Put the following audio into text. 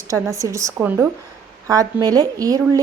ಅಷ್ಟನ್ನು ಸಿಡಿಸ್ಕೊಂಡು ಆದಮೇಲೆ ಈರುಳ್ಳಿ.